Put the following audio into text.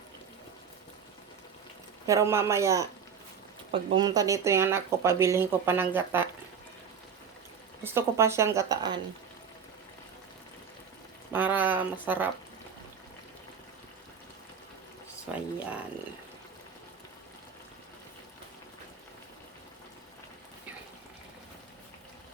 Pero mamaya, pag pumunta dito yung anak ko, pabilhin ko pa ng gata. Gusto ko pa siyang gataan. Para masarap. So, ayan.